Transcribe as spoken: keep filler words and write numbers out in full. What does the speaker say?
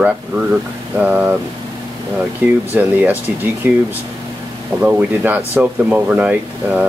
RapidRooter uh, uh, cubes and the S T G cubes. Although we did not soak them overnight, uh,